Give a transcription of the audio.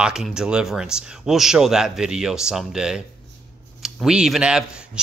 Shocking deliverance. We'll show that video someday. We even have